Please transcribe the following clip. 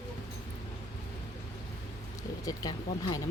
จัดการความถ่ายน้ำ